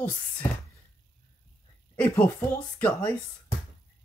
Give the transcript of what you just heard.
April Fools, guys!